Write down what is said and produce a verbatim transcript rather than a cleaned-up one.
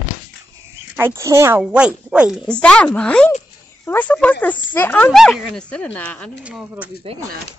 I can't wait. Wait, is that mine? Am I supposed to sit on that? You're gonna sit in that. I don't know if it'll be big enough.